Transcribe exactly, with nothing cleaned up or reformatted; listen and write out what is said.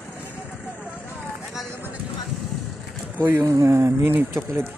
Po yung uh, mini chocolate.